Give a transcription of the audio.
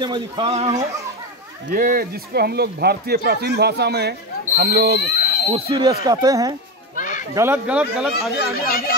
मैं दिखा रहा हूँ, ये जिसको हम लोग भारतीय प्राचीन भाषा में हम लोग कुर्सी रेस कहते हैं। गलत गलत गलत, आगे आगे आगे।